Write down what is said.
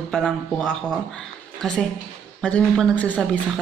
Pa lang po ako. Kasi madami po nagsasabi sa